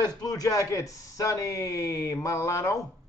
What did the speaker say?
Blue Jackets, Sonny Milano.